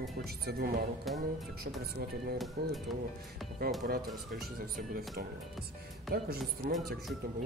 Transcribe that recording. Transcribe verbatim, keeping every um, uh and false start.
Хочеться двома руками. Якщо працювати одною рукою, то рука оператора, скоріше за все, буде втомлюватись. Також інструмент, як чутно було,